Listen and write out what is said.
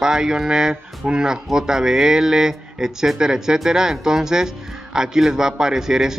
Pioneer, una JBL, etcétera, etcétera. Entonces aquí les va a aparecer ese